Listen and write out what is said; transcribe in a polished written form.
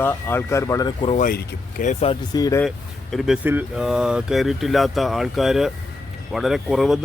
ആൾക്കാർ വളരെ കുറവായിരിക്കും. KSRTCയുടെ ഒരു ബസ്സിൽ കയറിയിട്ടില്ലാത്ത ആൾക്കാർ വളരെ കുറവെന്ന്.